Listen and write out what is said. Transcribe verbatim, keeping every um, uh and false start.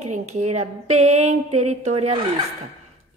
Encrenqueira, bem territorialista.